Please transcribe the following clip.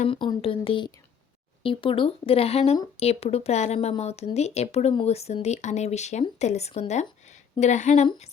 ఉంటుంది. ఇప్పుడు గ్రహణం ఎప్పుడు ప్రారంభమవుతుంది, ఎప్పుడు ముగుస్తుంది అనే విషయం తెలుసుకుందాం. గ్రహణం.